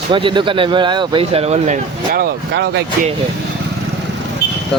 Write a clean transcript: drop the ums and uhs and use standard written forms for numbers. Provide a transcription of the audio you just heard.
પછી દુકાને મેળ આવ્યો પૈસા ઓનલાઈન. કાળો કાળો કઈક કે છે. તો.